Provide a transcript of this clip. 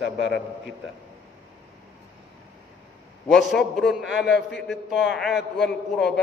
Kesabaran kita. Wa sabrun ala fi'li ta'at wal.